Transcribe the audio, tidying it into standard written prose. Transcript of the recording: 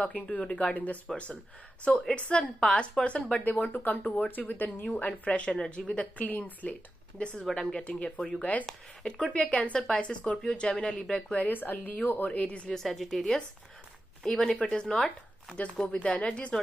Talking to you regarding this person. So it's a past person, but they want to come towards you with a new and fresh energy, with a clean slate. This is what I'm getting here for you guys. It could be a Cancer, Pisces, Scorpio, Gemini, Libra, Aquarius, a Leo, or Aries, Leo, Sagittarius. Even if it is not, just go with the energies. Not